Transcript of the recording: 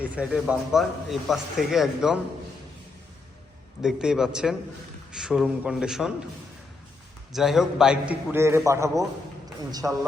এই সাইডের বাম্পার এই পাশ থেকে একদম দেখতেই পাচ্ছেন শোরুম কন্ডিশন। যাই হোক, বাইকটি কুরিয়ারে পাঠাবো ইনশাল্লাহ।